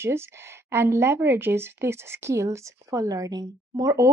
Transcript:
And leverages these skills for learning. Moreover,